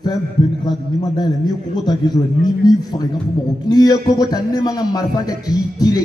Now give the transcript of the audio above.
Fɛn bɛɛ ni Ala, n'i ma dayɛlɛ, n'i ye kogo ta k'i sɔrɔ, n'i m'i faga, i ka fɔ mɔgɔw. N'i ye kogo ta, ne man ka marifa kɛ k'i tire.